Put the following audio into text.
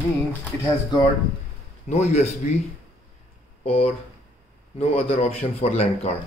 Means it has got no USB or no other option for LAN card.